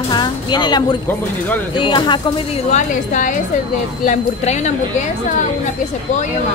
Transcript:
Ajá, viene la hamburguesa. Combo individual, sí, ajá, combo individual. Está ese de la trae una hamburguesa, una pieza de pollo.